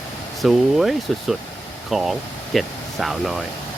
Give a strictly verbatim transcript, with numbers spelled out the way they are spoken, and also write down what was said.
สวยสุดๆของเจ็ดสาวน้อย